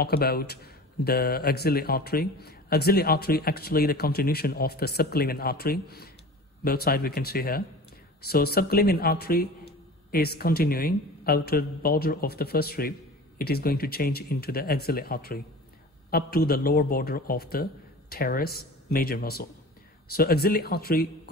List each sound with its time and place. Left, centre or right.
0.0 s speech: left